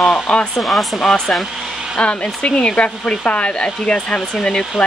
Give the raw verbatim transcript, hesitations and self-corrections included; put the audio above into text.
Awesome, awesome, awesome. Um, and speaking of Graphic forty-five, if you guys haven't seen the new collection,